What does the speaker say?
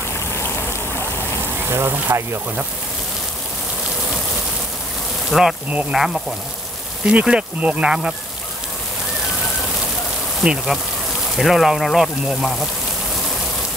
เดี๋ยวเราต้องถ่ายเหยื่อก่อนครับ ลอดอุโมงค์น้ำมาก่อนครับที่นี่เขาเรียกอุโมงค์น้ำครับ นี่นะครับ เห็นเรานะลอดอุโมงค์มาครับ